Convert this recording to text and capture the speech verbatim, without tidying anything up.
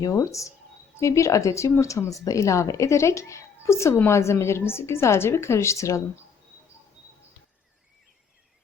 Yoğurt ve bir adet yumurtamızı da ilave ederek bu sıvı malzemelerimizi güzelce bir karıştıralım.